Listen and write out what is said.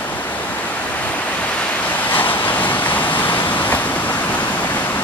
(no speech)